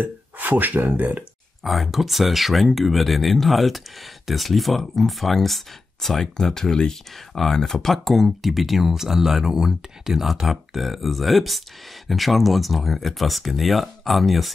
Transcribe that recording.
Vorstellen werde. Ein kurzer Schwenk über den Inhalt des Lieferumfangs zeigt natürlich eine Verpackung, die Bedienungsanleitung und den Adapter selbst. Den schauen wir uns noch etwas näher an. Hier.